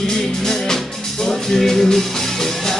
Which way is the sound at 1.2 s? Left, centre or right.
Centre.